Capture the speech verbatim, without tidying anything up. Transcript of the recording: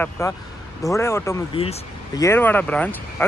आपका धोड़े automobiles Yerwada branch.